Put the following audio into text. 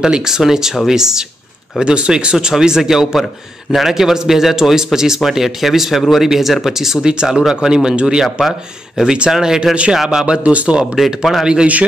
126 છે. હવે દોસ્તો, 126 જગ્યા ઉપર નાણાકીય વર્ષ 2024-25 માટે 28 ફેબ્રુઆરી 2025 સુધી ચાલુ રાખવાની મંજૂરી આપવા વિચારણા હેઠળ છે. આ બાબત દોસ્તો, અપડેટ પણ આવી ગઈ છે.